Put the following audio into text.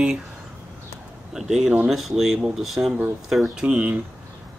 A date on this label, December of 13.